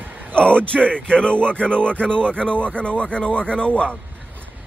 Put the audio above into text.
Oje, kana waa kana waa kana waa kana waa kana waa kana waa kana waa.